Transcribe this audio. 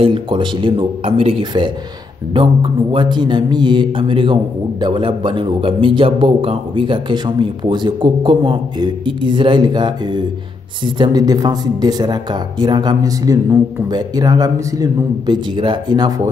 Kɔlɔsilen don Amérique fɛ. Donc nin waati in na, min ye Américains u dabala bannen don u ka médiabaw kan, u b'i ka question min poser ko comment Israël ka système de défense dɛsɛra ka Iran ka missile ninnu kunbɛn. Iran ka missile ninnu bɛɛ jigira i n'a fɔ.